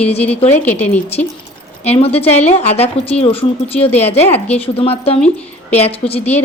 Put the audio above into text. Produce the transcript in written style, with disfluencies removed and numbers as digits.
ঝিরিঝিরি করে কেটে নিচ্ছি। এর মধ্যে চাইলে আদা কুচি, রসুন কুচিও দেওয়া যায়। আজকে শুধুমাত্র আমি পেঁয়াজ কুচি দিয়ে।